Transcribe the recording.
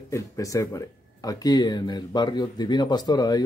El Pesebre. Aquí en el barrio Divina Pastora hay